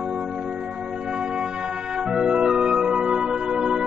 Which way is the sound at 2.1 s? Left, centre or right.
Centre.